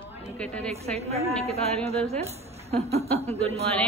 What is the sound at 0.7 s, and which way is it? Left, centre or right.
A woman's voice, centre.